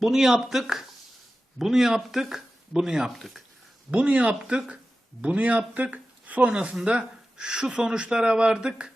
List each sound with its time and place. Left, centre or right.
0.0 s speech: centre
3.9 s speech: right